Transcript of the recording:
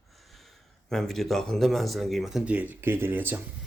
Mən video daxilində mənzilin qiymətini qeyd eləyəcəm.